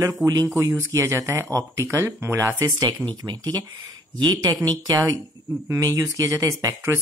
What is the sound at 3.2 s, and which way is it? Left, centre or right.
Speech, right.